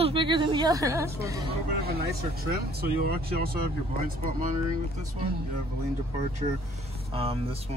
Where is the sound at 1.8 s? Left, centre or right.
Right.